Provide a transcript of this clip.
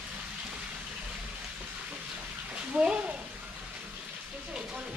왜?